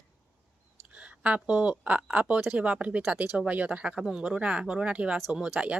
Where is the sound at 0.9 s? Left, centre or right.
Centre.